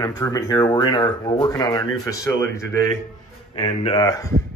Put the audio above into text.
Improvement here. We're working on our new facility today, and